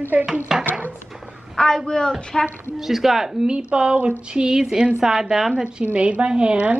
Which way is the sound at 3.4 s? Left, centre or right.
Right.